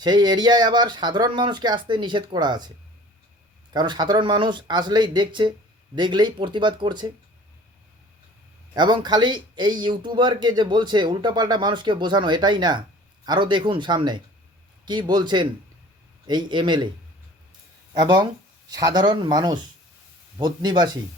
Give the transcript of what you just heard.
সেই এরিয়ায় আবার সাধারণ মানুষকে আসতে নিষেধ করা আছে, কারণ সাধারণ মানুষ আসলেই দেখছে, দেখলেই প্রতিবাদ করছে। এবং খালি এই ইউটিউবারকে যে বলছে উল্টাপাল্টা মানুষকে বোঝানো, এটাই না, আরও দেখুন সামনে কি বলছেন এই এমএলএ এবং সাধারণ মানুষ ভূতনিবাসী।